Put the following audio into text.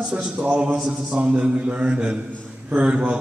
Special to all of us. It's a song that we learned and heard while